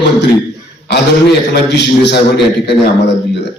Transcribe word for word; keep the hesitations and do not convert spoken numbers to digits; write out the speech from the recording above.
मुख्यमंत्री आदरणीय एकनाथजी शिंदे साहेबांनी या ठिकाणी आम्हाला दिलेला आहे.